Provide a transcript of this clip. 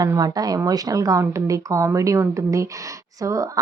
అనమాట. ఎమోషనల్గా ఉంటుంది, కామెడీ ఉంటుంది. సో.